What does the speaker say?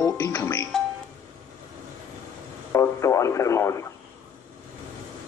Incoming. Auto answer mode.